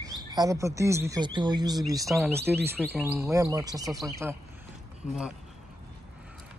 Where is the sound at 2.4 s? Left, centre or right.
Right.